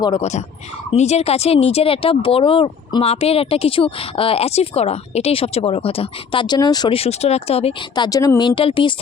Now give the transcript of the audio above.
বড় কথা। নিজের কাছে নিজের একটা বড় মাপের একটা কিছু অ্যাচিভ করা, এটাই সবচেয়ে বড় কথা। তার জন্য শরীর সুস্থ রাখতে হবে, তার জন্য মেন্টাল পিস।